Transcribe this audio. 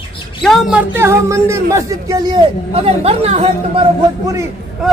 क्यों मरते हो मंदिर मस्जिद के लिए, अगर मरना है तो मरो भोजपुरी।